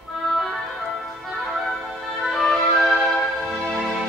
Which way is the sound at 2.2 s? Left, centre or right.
Centre.